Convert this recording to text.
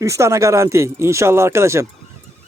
3 tane garanti. İnşallah arkadaşım.